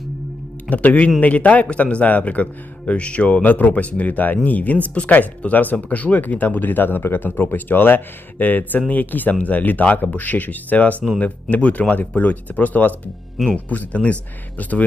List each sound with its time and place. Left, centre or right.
0.7 s a man's voice: left
3.4 s a man's voice: left